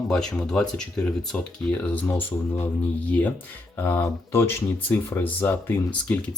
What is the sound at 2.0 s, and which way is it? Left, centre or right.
Speech, left.